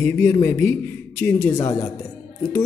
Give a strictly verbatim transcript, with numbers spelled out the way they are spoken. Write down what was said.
Behaviour में भी changes आ जाते हैं। तो।